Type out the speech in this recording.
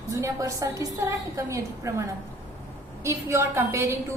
जुन्या पर्ससारखीच तर आहे कमी अधिक प्रमाणात. If you are comparing to